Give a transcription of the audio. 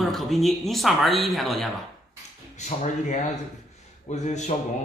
是可比你上班你一天多少钱吧？上班一天，我这小工。